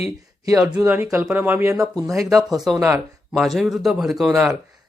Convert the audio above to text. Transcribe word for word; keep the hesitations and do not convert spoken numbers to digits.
ही अर्जुन आणि कल्पना मामी यांना पुन्हा एकदा फसवणार, माझ्याविरुद्ध भडकवणार.